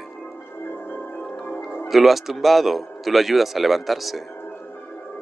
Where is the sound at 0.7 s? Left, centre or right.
Left.